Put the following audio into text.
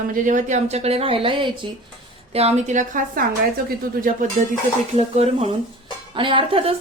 म्हणजे जेव्हा ती आमच्याकडे राहायला यायची तेव्हा आम्ही तिला खास सांगायचो की तू तुझ्या पद्धतीचं पिठलं कर म्हणून. आणि अर्थातच.